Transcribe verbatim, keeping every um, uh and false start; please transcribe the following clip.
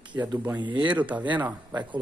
Aqui é do banheiro, tá vendo? Ó? Vai colocar.